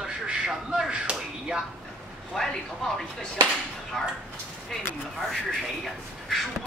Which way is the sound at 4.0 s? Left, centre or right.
Centre.